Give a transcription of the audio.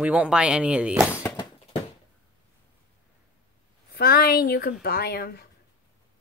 We won't buy any of these. Fine, you can buy them.